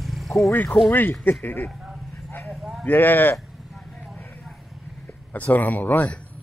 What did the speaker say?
Kouri, kouri. Yeah. I told him I'm gonna run.